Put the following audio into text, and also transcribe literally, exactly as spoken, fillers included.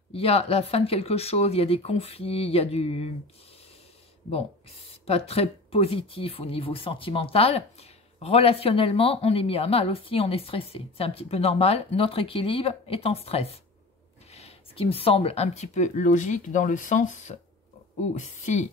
Il y a la fin de quelque chose, il y a des conflits, il y a du... Bon, c'est pas très positif au niveau sentimental. Relationnellement, on est mis à mal aussi, on est stressé. C'est un petit peu normal, notre équilibre est en stress. Ce qui me semble un petit peu logique dans le sens où si